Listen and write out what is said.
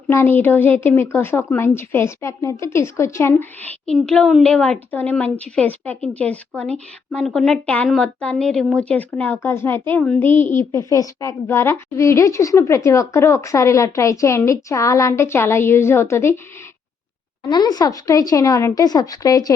నేను ఈరోజు అయితే మీకోసం ఒక మంచి ఫేస్ ప్యాక్ని అయితే తీసుకొచ్చాను. ఇంట్లో ఉండే వాటితోనే మంచి ఫేస్ ప్యాకింగ్ చేసుకొని మనకున్న ట్యాన్ మొత్తాన్ని రిమూవ్ చేసుకునే అవకాశం అయితే ఉంది ఈ ఫేస్ ప్యాక్ ద్వారా. వీడియో చూసిన ప్రతి ఒక్కరూ ఒకసారి ఇలా ట్రై చేయండి, చాలా అంటే చాలా యూజ్ అవుతుంది. ఛానల్ని సబ్స్క్రైబ్ చేయని వారంటే సబ్స్క్రైబ్.